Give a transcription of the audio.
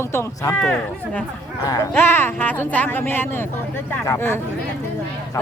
ตรง สามตัว ๆจ้า503กับแม่นเออ ครับ เออ ครับ